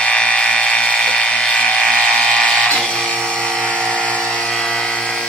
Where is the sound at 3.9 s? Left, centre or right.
Centre.